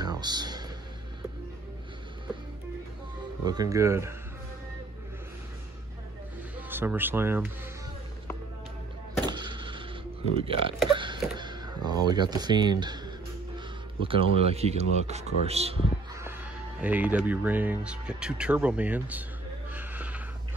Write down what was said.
House. Looking good. SummerSlam. Who we got? Oh, we got the Fiend. Looking only like he can look, of course. AEW rings. We got two Turbo Mans.